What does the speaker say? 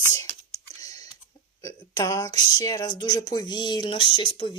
Так, ще раз, дуже повільно, щось повільно.